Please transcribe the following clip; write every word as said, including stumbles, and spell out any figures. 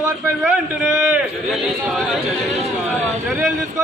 వారిపై వెంటనే చర్యలు తీసుకోవాలి.